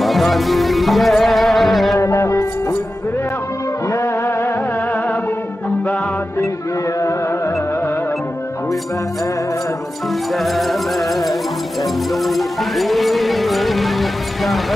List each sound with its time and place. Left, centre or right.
0.0 s music: centre
2.0 s music: left
3.9 s music: left
7.0 s music: left
10.3 s music: centre